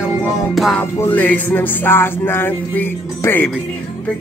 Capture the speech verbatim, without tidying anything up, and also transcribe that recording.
Long, powerful legs and them size nine feet, baby.